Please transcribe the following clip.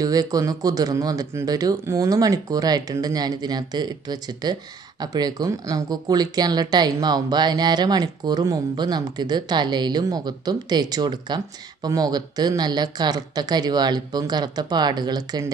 ഉലുവയൊക്കെ ഒന്ന് കുതിർന്ന് വന്നിട്ടുണ്ട്. ഒരു 3 മണിക്കൂറായിട്ടുണ്ട് ഞാനിതിനകത്ത് ഇട്ട് വെച്ചിട്ട്. അപ്പോഴേക്കും നമുക്ക് കുളിക്കാനുള്ള ടൈം ആകുമ്പോൾ അതിന് അരമണിക്കൂർ മുമ്പ് നമുക്കിത് തലയിലും മുഖത്തും തേച്ച് കൊടുക്കാം. അപ്പോൾ മുഖത്ത് നല്ല കറുത്ത കരിവാളിപ്പും കറുത്ത പാടുകളൊക്കെ ഉണ്ട്.